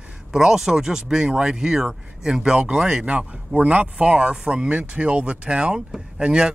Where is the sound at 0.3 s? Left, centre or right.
Centre.